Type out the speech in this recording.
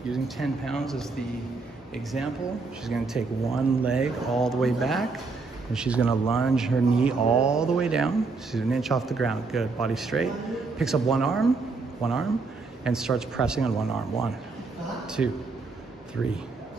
Using 10 pounds as the example, she's gonna take one leg all the way back, and she's gonna lunge her knee all the way down. She's an inch off the ground. Good, body straight. Picks up one arm, and starts pressing on one arm. 1, 2, 3,